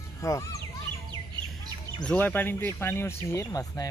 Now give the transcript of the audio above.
হ্যাঁ। জোয়ার পানিতে পানি উঠছে এর মাছ না।